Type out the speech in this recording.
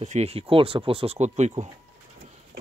Să fie hicol, să pot să scot pui cu.